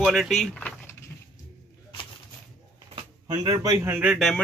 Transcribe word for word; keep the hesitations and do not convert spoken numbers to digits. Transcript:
Quality hundred by hundred diamond.